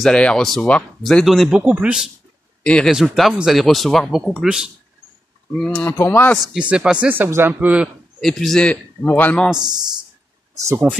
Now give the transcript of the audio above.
Allez recevoir, vous allez donner beaucoup plus et résultat, vous allez recevoir beaucoup plus. Pour moi, ce qui s'est passé, ça vous a un peu épuisé moralement ce confinement.